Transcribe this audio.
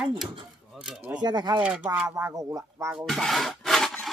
我现在开始挖沟了，挖沟下去了。